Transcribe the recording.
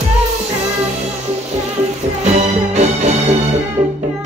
(no speech)